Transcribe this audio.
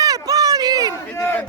Polin!